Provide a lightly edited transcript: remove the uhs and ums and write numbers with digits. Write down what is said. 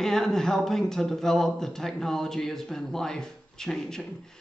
And helping to develop the technology has been life-changing.